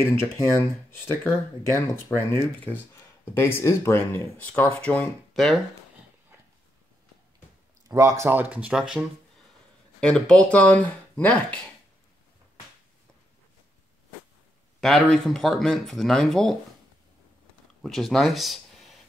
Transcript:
In Japan sticker. Again, looks brand new because the base is brand new. Scarf joint there. Rock solid construction. And a bolt-on neck. Battery compartment for the 9 volt, which is nice.